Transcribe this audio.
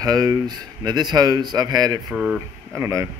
Hose. Now this hose, I've had it for, I don't know,